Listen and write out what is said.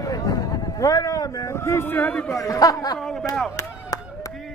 Right on, man. Peace to everybody. That's what it's all about.